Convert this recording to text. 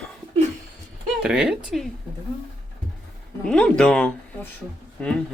Третій? Да. Ну да. А що? Угу.